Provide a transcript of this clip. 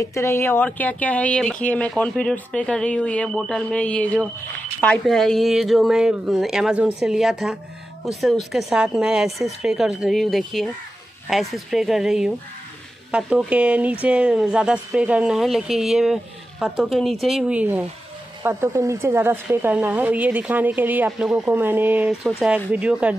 देखते रहिए और क्या क्या है ये। देखिए मैं कॉन्फिडोर स्प्रे कर रही हूँ। ये बोतल में ये जो पाइप है, ये जो मैं अमेज़न से लिया था, उससे उसके साथ मैं ऐसे स्प्रे कर रही हूँ। देखिए ऐसे स्प्रे कर रही हूँ। पत्तों के नीचे ज़्यादा स्प्रे करना है, लेकिन ये पत्तों के नीचे ही हुई है, पत्तों के नीचे ज़्यादा स्प्रे करना है। तो ये दिखाने के लिए आप लोगों को मैंने सोचा एक वीडियो कर।